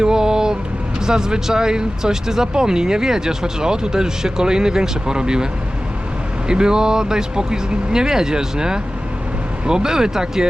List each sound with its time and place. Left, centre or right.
0.0 s vehicle: centre
1.0 s speech: centre
6.5 s speech: centre